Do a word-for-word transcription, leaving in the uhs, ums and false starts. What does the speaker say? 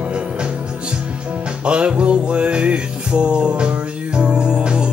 I will wait for you.